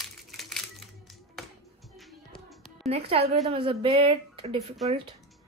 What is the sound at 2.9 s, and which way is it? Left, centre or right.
A woman's voice, centre.